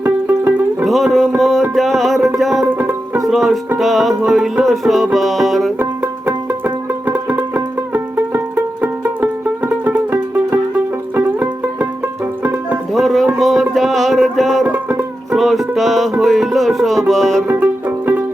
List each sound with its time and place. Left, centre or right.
0.0 s music: right
0.9 s music: centre
2.6 s music: right
3.2 s music: centre
5.8 s music: right
12.9 s music: centre
14.7 s music: right
15.3 s music: centre
17.5 s music: right